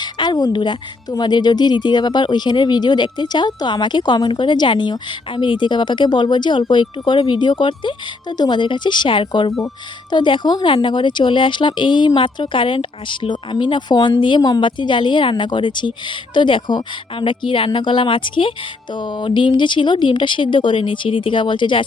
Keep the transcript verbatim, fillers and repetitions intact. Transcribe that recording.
আর বন্ধুরা, তোমাদের যদি ঋতিকা বাবার ওইখানের ভিডিও দেখতে চাও তো আমাকে কমেন্ট করে জানিও, আমি ঋতিকা বাবাকে বলবো যে অল্প একটু করে ভিডিও করতে, তো তোমাদের কাছে শেয়ার করব। তো দেখো রান্নাঘরে চলে আসলাম, এই মাত্র কারেন্ট আসলো। আমি না ফোন দিয়ে মোমবাতি জ্বালিয়ে রান্না করেছি। তো দেখো আমরা কি রান্না করলাম আজকে। তো ডিম যে ছিল ডিমটা সেদ্ধ করে নিয়েছি। ঋতিকা বলছে যে।